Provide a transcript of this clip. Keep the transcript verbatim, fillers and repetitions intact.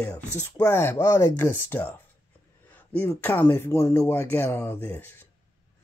Subscribe, all that good stuff. Leave a comment if you want to know where I got all this.